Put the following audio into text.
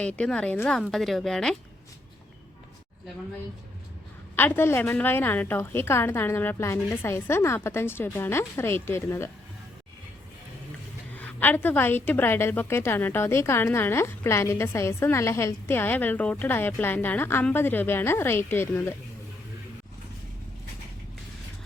Rate എന്ന് പറയുന്നത് 50 രൂപയാണ്. അടുത്ത ലെമൺ വൈൻ ആണ് കേട്ടോ. ഈ കാണുന്നതാണ് നമ്മുടെ പ്ലാന്റിന്റെ സൈസ്. 45 രൂപയാണ് റേറ്റ് വരുന്നത്. അടുത്ത വൈറ്റ് ബ്രൈഡൽ ബൊക്കറ്റ് ആണ് കേട്ടോ. അത് ഈ കാണുന്നതാണ് പ്ലാന്റിന്റെ സൈസ്. നല്ല ഹെൽത്തി ആയ വെൽ റൂട്ടഡ് ആയ പ്ലാന്റ് ആണ്. 50 രൂപയാണ് റേറ്റ് വരുന്നത്.